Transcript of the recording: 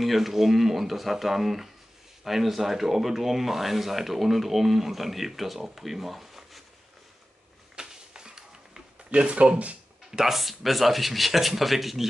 Hier drum und das hat dann eine Seite oben drum, eine Seite ohne drum und dann hebt das auch prima. Jetzt kommt das, weshalb ich mich erstmal wirklich nicht